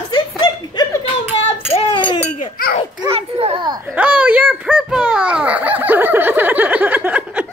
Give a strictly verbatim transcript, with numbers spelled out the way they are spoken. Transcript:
It's the Google Maps egg. I'm purple. Oh, you're purple.